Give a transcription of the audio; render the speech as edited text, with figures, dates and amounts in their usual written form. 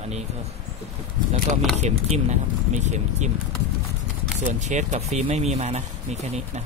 อันนี้ก็ แล้วก็มีเข็มจิ้มนะครับ มีเข็มจิ้ม ส่วนเชสกับฟิล์มไม่มีมานะ มีแค่นี้นะ